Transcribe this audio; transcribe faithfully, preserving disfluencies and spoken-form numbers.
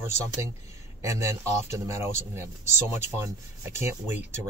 Or something, and then off to the Meadows. I'm gonna have so much fun. I can't wait to.